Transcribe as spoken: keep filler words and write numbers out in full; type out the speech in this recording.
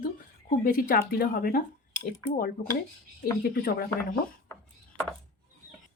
খুব বেশি চাপ দিলে হবে না, একটু অল্প করে এদিকে একটু চওড়া করে নেবো।